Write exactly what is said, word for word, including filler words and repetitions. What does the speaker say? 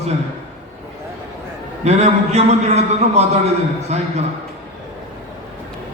ನಿನ್ನೆ ಮುಖ್ಯಮಂತ್ರಿಗಳ ಹತ್ರನೂ ಮಾತಾಡಿದ್ದೇನೆ ಸಾಯಂಕಾಲ.